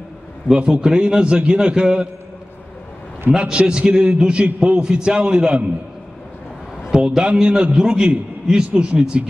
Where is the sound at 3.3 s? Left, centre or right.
Right.